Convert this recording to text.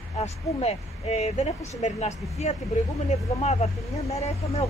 Ας πούμε, δεν έχω σημερινά στοιχεία, την προηγούμενη εβδομάδα, τη μια μέρα είχαμε